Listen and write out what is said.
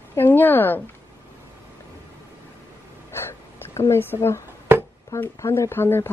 양양! 잠깐만 있어봐. 바늘.